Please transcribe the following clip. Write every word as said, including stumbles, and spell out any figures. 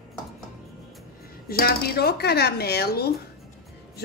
Já virou caramelo.